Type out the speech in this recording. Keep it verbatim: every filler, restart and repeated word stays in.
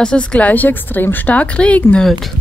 Dass es gleich extrem stark regnet.